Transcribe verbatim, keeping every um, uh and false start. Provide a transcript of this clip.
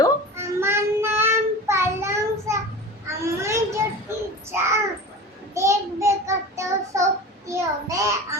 আমার নাম পালং শাক। আমায় যদি চাও দেখবে কত শক্তি হবে।